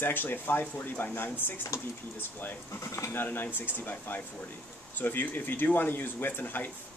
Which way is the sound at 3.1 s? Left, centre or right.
Left.